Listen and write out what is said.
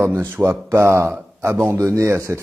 Ne soit pas abandonné à cette